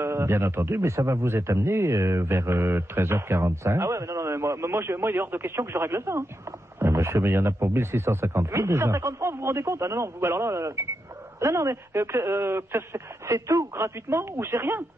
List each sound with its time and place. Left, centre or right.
0.0 s a man's voice: right